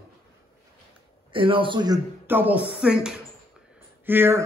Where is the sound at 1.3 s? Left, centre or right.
Right.